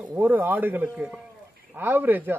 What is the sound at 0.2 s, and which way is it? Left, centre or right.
Speech, right.